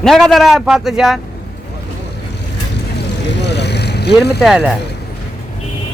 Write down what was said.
Ne kadar abi patlıcan? 20 TL.